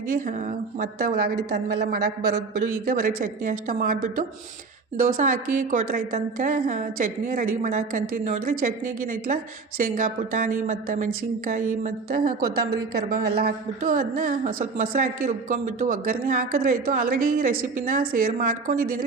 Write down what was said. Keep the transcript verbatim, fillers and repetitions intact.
ಮತ್ತು ಉಳ್ಳಾಗಡ್ಡಿ ತಂದಮೇಲೆ ಮಾಡಕ್ಕೆ ಬರೋದು ಬಿಡು, ಈಗ ಬರೀ ಚಟ್ನಿ ಅಷ್ಟೇ ಮಾಡಿಬಿಟ್ಟು ದೋಸೆ ಹಾಕಿ ಕೊಟ್ರೈತಂತ ಚಟ್ನಿ ರೆಡಿ ಮಾಡಾಕಂತೀನಿ ನೋಡಿರಿ. ಚಟ್ನಿಗೆ ಏನೈತಲ್ಲ ಶೇಂಗಾ ಪುಟಾಣಿ ಮತ್ತು ಮೆಣಸಿನ್ಕಾಯಿ ಮತ್ತು ಕೊತ್ತಂಬರಿ ಕರ್ಬೇವು ಎಲ್ಲ ಹಾಕಿಬಿಟ್ಟು ಅದನ್ನ ಸ್ವಲ್ಪ ಮೊಸ್ರು ಹಾಕಿ ರುಬ್ಕೊಂಬಿಟ್ಟು ಒಗ್ಗರಣೆ ಹಾಕಿದ್ರೆ ಆಯಿತು. ಆಲ್ರೆಡಿ ರೆಸಿಪಿನ ಶೇರ್ ಮಾಡ್ಕೊಂಡಿದ್ದೀನಿ.